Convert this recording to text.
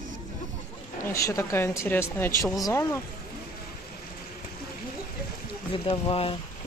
Еще такая интересная чилзона. Видовая.